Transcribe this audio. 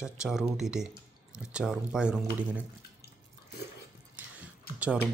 അച്ചാറ് കൂട്ടിയിട്ടേ, അച്ചാറും പയറും കൂടി ഇങ്ങനെ അച്ചാറും.